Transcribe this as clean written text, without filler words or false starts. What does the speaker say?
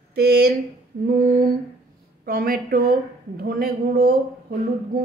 তেল, নুন, টমেটো, ধনে গুঁড়ো, হলুদ গুঁড়ো।